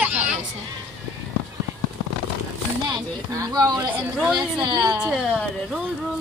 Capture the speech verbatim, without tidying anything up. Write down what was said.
And then you can roll it in the Roll it in the glitter. Glitter. Roll, roll.